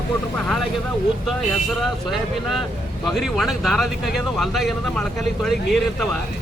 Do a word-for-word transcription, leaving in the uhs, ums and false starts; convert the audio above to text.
ಕೋಟಿ ರೂಪಾಯಿ ಹಾಳಾಗ್ಯದ. ಉದ್ದ, ಹೆಸರ, ಸೋಯಾಬೀನ, ತೊಗರಿ ಒಣಗ್ ದಾರಾದಿಕ್ಕಾಗ್ಯದ. ಹೊಲ್ದಾಗ ಏನದ, ಮೊಳಕಾಲಿಗೆ ತೊಳಿಗೆ ನೀರು ಇರ್ತಾವ.